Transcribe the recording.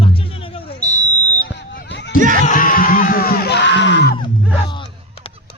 দিয়ে দিয়েছেন।